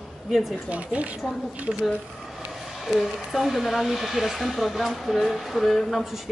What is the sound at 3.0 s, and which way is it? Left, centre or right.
Speech, centre.